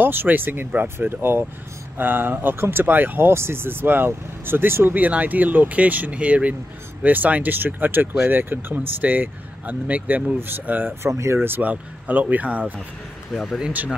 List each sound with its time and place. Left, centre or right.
0.0 s speech: right
13.3 s speech: centre
13.6 s speech: centre